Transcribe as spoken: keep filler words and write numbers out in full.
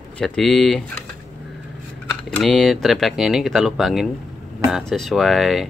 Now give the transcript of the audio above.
Jadi ini tripleknya ini kita lubangin, nah sesuai.